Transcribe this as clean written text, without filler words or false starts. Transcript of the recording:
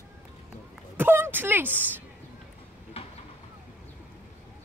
Pünktlich!